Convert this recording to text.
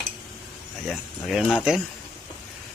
Ayan, lagyan natin.